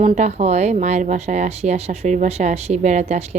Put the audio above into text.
এমনটা হয়, মায়ের বাসায় আসি আর শাশুড়ির বাসায় আসি, বেড়াতে আসলে।